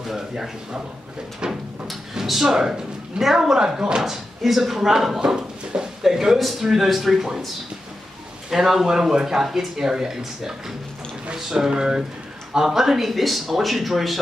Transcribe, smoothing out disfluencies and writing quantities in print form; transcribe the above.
The actual parabola. Okay. So now what I've got is a parabola that goes through those 3 points, and I want to work out its area instead. Okay, so underneath this, I want you to draw yourself.